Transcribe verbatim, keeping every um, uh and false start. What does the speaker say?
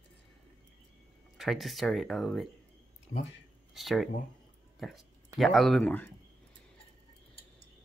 Try to stir it a little bit. Much? Stir it. More? Yes. Yeah, a little bit more.